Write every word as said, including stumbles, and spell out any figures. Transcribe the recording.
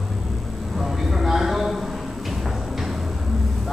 From different angle.